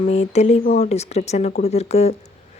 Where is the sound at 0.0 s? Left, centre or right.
Left.